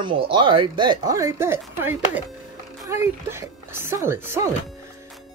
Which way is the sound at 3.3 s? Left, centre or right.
Centre.